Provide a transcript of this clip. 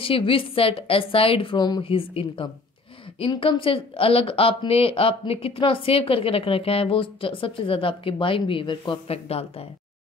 Wish set aside from his income. Income से अलग आपने कितना सेव करके रख रखा है, वो सबसे ज़्यादा आपके बाइंग बिहेवियर को अफेक्ट डालता है।